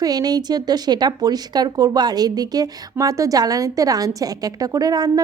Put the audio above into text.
এনেইছে, তো সেটা পরিষ্কার করব। আর এদিকে মা তো জ্বালানিতে রাঁধছে, এক একটা করে রান্না।